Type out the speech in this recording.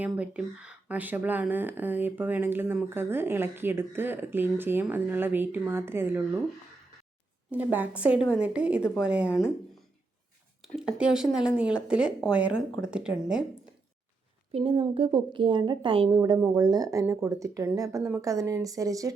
പറ്റും. വാഷബിളാണ്. എപ്പോൾ വേണമെങ്കിലും നമുക്കത് ഇളക്കിയെടുത്ത് ക്ലീൻ ചെയ്യാം. അതിനുള്ള വെയിറ്റ് മാത്രമേ അതിലുള്ളൂ. ഇതിന്റെ ബാക്ക് സൈഡ് വന്നിട്ട് ഇതുപോലെയാണ്. അത്യാവശ്യം നല്ല നീളത്തിൽ വയറ് കൊടുത്തിട്ടുണ്ട്. പിന്നെ നമുക്ക് കുക്ക് ചെയ്യേണ്ട ടൈം ഇവിടെ മുകളിൽ തന്നെ കൊടുത്തിട്ടുണ്ട്. അപ്പം നമുക്കതിനനുസരിച്ച്.